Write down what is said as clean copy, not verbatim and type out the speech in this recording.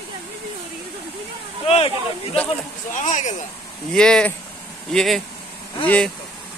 ये।